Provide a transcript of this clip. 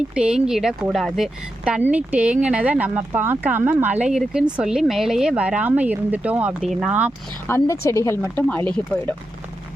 தேங்கிடக்கூடாது. தண்ணி தேங்கினதை நம்ம பார்க்காம மழை இருக்குன்னு சொல்லி மேலேயே வராமல் இருந்துட்டோம் அப்படின்னா அந்த செடிகள் மட்டும் அழுகி போயிடும்.